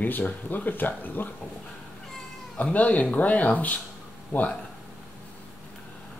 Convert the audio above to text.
These are, look at that. Look, a million grams. What?